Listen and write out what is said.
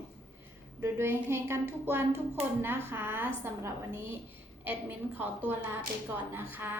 รวยๆเฮงๆกันทุกวันทุกคนนะคะสำหรับวันนี้แอดมินขอตัวลาไปก่อนนะคะ